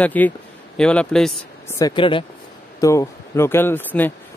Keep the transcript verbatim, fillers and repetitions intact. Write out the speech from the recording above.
कि ये वाला प्लेस सेक्रेड है, तो लोकल्स ने।